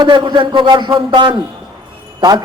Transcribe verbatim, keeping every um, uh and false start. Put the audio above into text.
সাদেক হোসেন খোকার সন্তান। তাকে।